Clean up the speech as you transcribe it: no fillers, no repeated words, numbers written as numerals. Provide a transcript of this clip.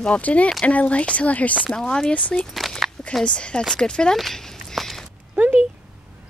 Involved in it, and I like to let her smell, obviously, because that's good for them. Lindy!